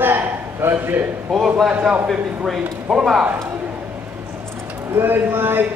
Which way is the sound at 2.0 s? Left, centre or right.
Centre.